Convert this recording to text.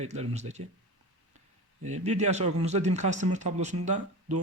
Kayıtlarımızdaki. Bir diğer sorgumuzda dim customer tablosunda doğum